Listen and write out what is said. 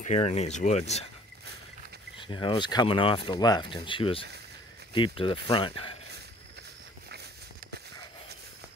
Here in these woods. I was coming off the left and she was deep to the front.